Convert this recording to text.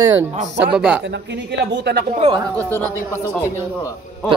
Yun, sa baba. Teka, nang kinikilabutan ako, bro, ha? Gusto nating pasukin yun, bro. Oh.